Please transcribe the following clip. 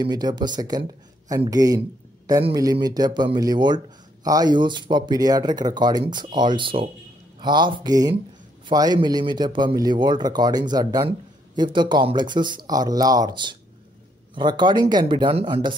Per second and gain 10 mm per millivolt are used for pediatric recordings also. Half gain 5 mm per millivolt recordings are done if the complexes are large. Recording can be done under